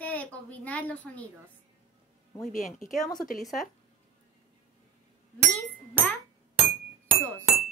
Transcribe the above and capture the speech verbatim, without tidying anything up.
De combinar los sonidos. Muy bien. ¿Y qué vamos a utilizar? Mis vasos.